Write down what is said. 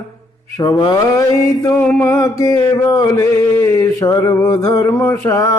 সবাই তোমাকে বলে সর্বধর্ম।